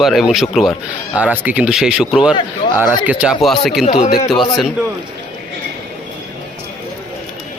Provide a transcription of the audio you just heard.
এবং শুক্রবার। আর আজকে কিন্তু সেই শুক্রবার, আর আজকে চাপও আছে কিন্তু দেখতে পাচ্ছেন।